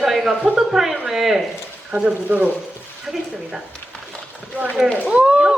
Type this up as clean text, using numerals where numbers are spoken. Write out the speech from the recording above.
저희가 포토타임을 가져보도록 하겠습니다. 네.